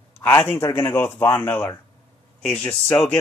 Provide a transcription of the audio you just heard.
I think they're going to go with Von Miller. He's just so